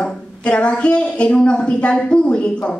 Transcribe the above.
Trabajé en un hospital público.